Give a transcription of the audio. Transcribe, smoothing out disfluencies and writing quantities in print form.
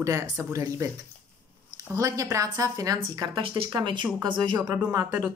bude líbit. Ohledně práce a financí, karta čtyřka mečů ukazuje, že opravdu máte do